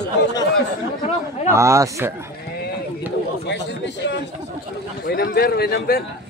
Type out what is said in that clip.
Way number, way number.